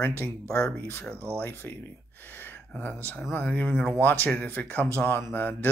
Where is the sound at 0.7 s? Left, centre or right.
Left.